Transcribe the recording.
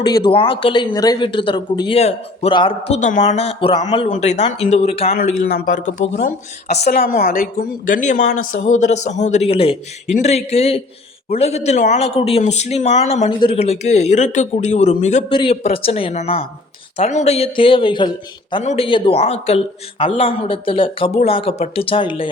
துஆக்களை நிறைவேற்றி தரக்கூடிய ஒரு அற்புதமான ஒரு அமல் ஒன்றை தான் இந்த ஒரு காணொளியில் நாம் பார்க்க போகிறோம். அஸ்ஸலாமு அலைக்கும். கண்ணியமான சகோதர சகோதரிகளே, இன்றைக்கு உலகத்தில் வாழக்கூடிய முஸ்லிமான மனிதர்களுக்கு இருக்கக்கூடிய ஒரு மிகப்பெரிய பிரச்சனை என்னன்னா, தன்னுடைய தேவைகள், தன்னுடைய துஆக்கள் அல்லாஹ்விடத்தில் கபூலாக்கப்பட்டுச்சா இல்லையா?